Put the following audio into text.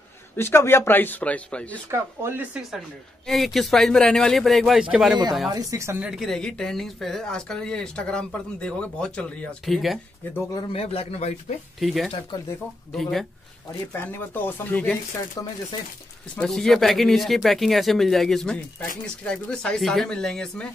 इसका भैया price price price इसका ओनली 600। ये किस प्राइस में रहने वाली है, पहले एक बार इसके बारे में बताएं। हमारी 600 की रहेगी। ट्रेंडिंग पे है आजकल, ये इंस्टाग्राम पर तुम देखोगे बहुत चल रही है आजकल। ठीक है। ये दो कलर में है, black and white पे। ठीक है। इस टाइप का देखो दो कलर। ठीक है। और ये पहनने में तो औसम लुक है। ठीक है। एक साइड तो मैं जैसे इसमें दूसरा बस ये पैकिंग, कलर भी है। इसकी पैकिंग ऐसे मिल जाएगी इसमें। जी, पैकिंग इसकी टाइप की साइज सारे मिल जाएंगे इसमें।